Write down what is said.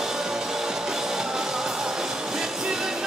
(no speech)